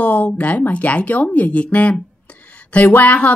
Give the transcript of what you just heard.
Để mà chạy trốn về Việt Nam. Thì qua hôm.